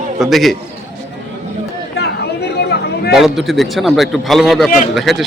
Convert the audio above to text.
তো দেখি বলদ দুটি দেখছেন, আমরা একটু ভালোভাবে আপনাদের দেখাচ্ছি।